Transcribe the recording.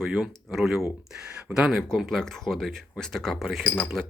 Свою рульову. В даний комплект входить ось така перехідна плита.